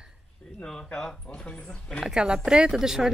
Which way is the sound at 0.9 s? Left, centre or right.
Centre.